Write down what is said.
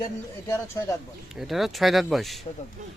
এটারও 6 দাঁত বয়স। এটারও 6 দাঁত বয়স। 6 দাঁত বয়স।